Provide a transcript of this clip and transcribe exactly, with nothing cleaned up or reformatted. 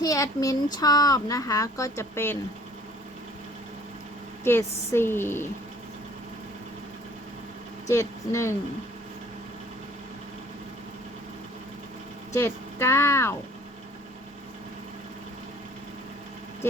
ที่แอดมินชอบนะคะก็จะเป็น เจ็ดสี่ เจ็ดหนึ่ง เจ็ดเก้า